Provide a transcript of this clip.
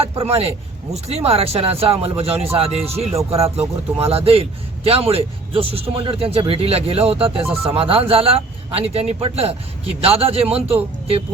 त्याचप्रमाणे मुस्लिम आरक्षणाचा अंमलबजावणीचा आदेशही लवकरात लवकर तुम्हाला देईल. त्यामुळे जो शिष्टमंडळ त्यांच्या भेटीला गेला होता त्याचा समाधान झाला आणि त्यांनी पटलं की दादा जे म्हणतो ते.